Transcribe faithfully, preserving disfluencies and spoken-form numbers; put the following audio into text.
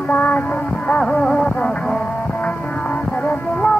अरे।